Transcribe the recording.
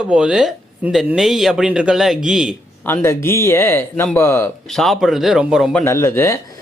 போது இந்த நெய் அப்படின்னு இருக்கல, கீ, அந்த கீயை நம்ம சாப்பிட்றது ரொம்ப ரொம்ப நல்லது.